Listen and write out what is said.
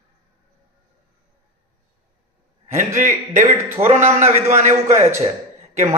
henry David થોરો નામના વિદ્વાન એવું કહે છે કે